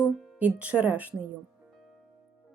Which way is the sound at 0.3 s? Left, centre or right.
Right.